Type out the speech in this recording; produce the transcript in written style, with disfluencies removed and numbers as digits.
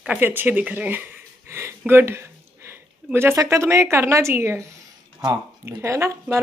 काफ़ी अच्छे दिख रहे हैं। गुड। मुझे ऐसा लगता है तुम्हें करना चाहिए। हाँ है ना।